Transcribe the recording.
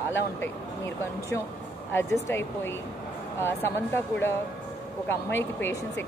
చాలా ఉంటాయి. మీరు కొంచెం అడ్జస్ట్ అయిపోయి, సమంత కూడా ఒక అమ్మాయికి పేషెన్స్.